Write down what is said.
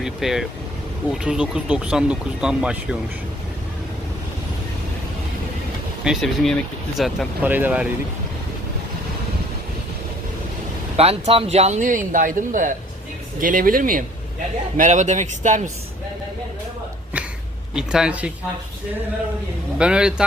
Repair 39.99'dan başlıyormuş. Neyse, bizim yemek bitti zaten. Parayı da verdiydik. Ben tam canlı yayındaydım da gelebilir miyim? Gel gel. Merhaba demek ister misin? Gel gel gel, merhaba. İnternet çek. Takipçilerine merhaba diyelim. Ben öyle tam